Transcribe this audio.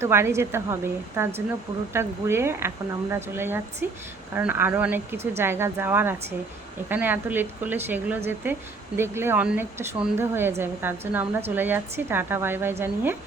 তো বাড়ি যেতে হবে, তার জন্য পুরোটা ঘুরে এখন আমরা চলে যাচ্ছি, কারণ আরও অনেক কিছু জায়গা যাওয়ার আছে। এখানে এত লেট করলে সেগুলো যেতে দেখলে অনেকটা সন্ধে হয়ে যাবে, তার জন্য আমরা চলে যাচ্ছি। Tata bye bye জানিয়ে।